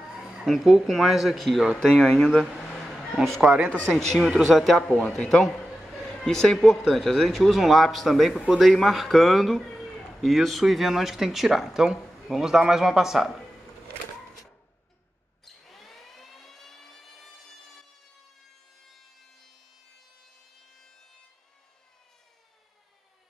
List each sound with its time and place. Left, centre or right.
0.0 s speech: centre
3.4 s speech: right
3.9 s speech: centre
4.7 s speech: centre
15.4 s a sound: centre